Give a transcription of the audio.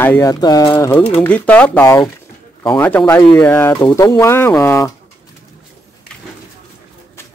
Hưởng không khí Tết đồ. Còn ở trong đây tù túng quá mà.